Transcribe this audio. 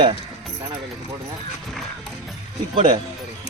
பேனா கொஞ்சம் போடுங்க. தூக்கி போடு.